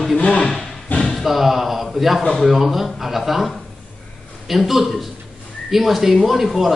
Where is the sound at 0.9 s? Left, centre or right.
Left.